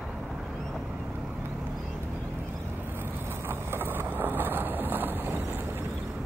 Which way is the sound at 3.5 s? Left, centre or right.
Right.